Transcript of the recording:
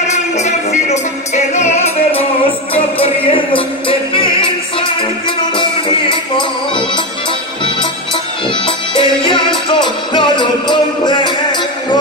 Un gran fino que lo demostró corriendo de pensar que no dormimos. El llanto no lo contengo.